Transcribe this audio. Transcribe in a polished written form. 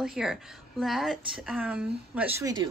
Here, what should we do?